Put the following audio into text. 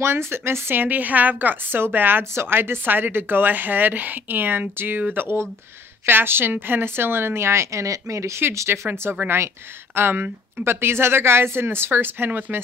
Ones that Miss Sandy have got so bad, so I decided to go ahead and do the old-fashioned penicillin in the eye, and it made a huge difference overnight. But these other guys in this first pen with Miss